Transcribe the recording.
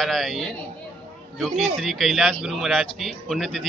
रहा है ये, जो कि श्री कैलाश गुरु महाराज की पुण्यतिथि।